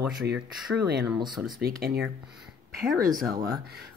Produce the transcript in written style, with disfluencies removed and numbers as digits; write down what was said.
which are your true animals, so to speak, and your parazoa,